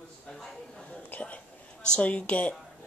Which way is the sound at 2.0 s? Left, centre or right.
Left.